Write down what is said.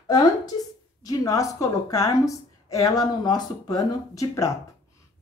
Antes de nós colocarmos ela no nosso pano de prato.